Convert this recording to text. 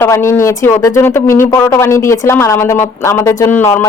বানিয়ে নিয়েছি। ওদের জন্য তো মিনি পরোটা বানিয়ে দিয়েছিলাম, আর আমাদের জন্য নর্মাল।